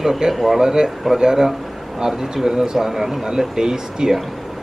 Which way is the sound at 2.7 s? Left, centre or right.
Centre.